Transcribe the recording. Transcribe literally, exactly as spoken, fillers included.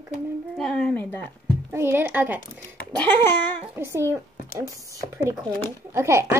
Remember? No, I made that. Oh, you did? Okay. See, it's pretty cool. Okay, I'm